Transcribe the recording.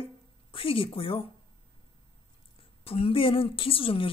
quick 있고요. 분배는 기수 정렬.